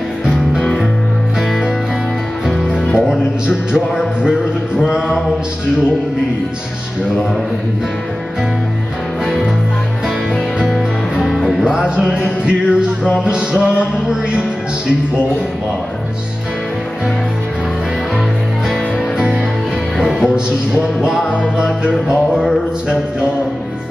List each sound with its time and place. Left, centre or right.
2.7 s music: centre
10.7 s music: centre
11.6 s music: centre
18.7 s music: centre
22.0 s music: centre